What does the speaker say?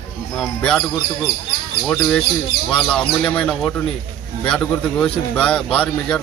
Bat గుర్తుకు vote వేసి వాళ్ళ అమూల్యమైన ఓటుని బ్యాటు గుర్తుకు వేసి భారీ మెజార్టీ.